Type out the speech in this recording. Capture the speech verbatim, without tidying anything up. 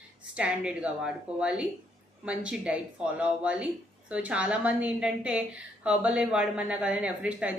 స్టాండర్డ్గా వాడుకోవాలి, మంచి డైట్ ఫాలో అవ్వాలి. సో చాలామంది ఏంటంటే హెర్బల్ లైఫ్ వాడమన్నా కదండి, ఎఫ్రెష్.